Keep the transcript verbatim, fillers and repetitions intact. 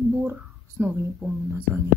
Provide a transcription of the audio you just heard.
Снова не помню название.